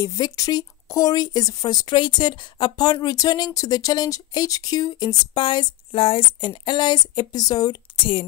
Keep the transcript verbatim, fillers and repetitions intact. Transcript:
Victory, Corey is frustrated upon returning to the Challenge H Q in Spies, Lies and Allies episode ten.